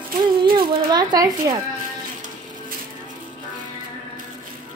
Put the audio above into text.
What about?